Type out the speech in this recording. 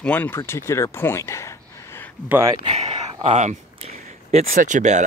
One particular point, but it's such a bad